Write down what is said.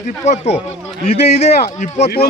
20 ಇದೆ ಇದೆ 21.